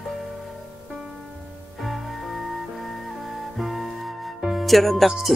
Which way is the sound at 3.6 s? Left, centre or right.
Centre.